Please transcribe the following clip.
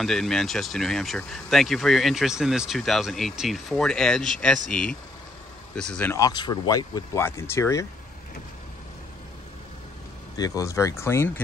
Honda in Manchester, New Hampshire. Thank you for your interest in this 2018 Ford Edge SE. This is in Oxford white with black interior. Vehicle is very clean.